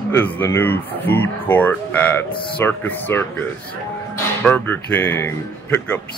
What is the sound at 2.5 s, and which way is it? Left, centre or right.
Speech, centre.